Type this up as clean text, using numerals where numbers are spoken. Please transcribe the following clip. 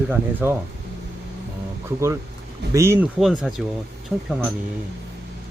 발간해서 그걸 메인 후원사죠. 청평암이.